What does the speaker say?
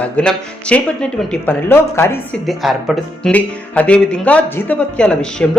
గుణం. చేపట్టినటువంటి పనుల్లో కార్యసిద్ధి ఏర్పడుతుంది. అదేవిధంగా జీతభత్యాల విషయంలో